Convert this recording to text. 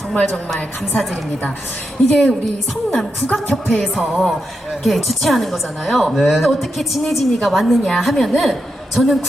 정말 정말 감사드립니다. 이게 우리 성남 국악협회에서 이렇게 주최하는 거잖아요. 네. 근데 어떻게 진해진이가 왔느냐 하면은 저는.